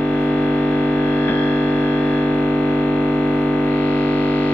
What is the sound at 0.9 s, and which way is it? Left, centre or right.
Music, left.